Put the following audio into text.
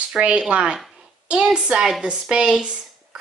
Straight line. Inside the space,